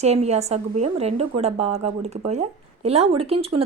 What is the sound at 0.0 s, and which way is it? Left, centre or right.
A woman's voice, right.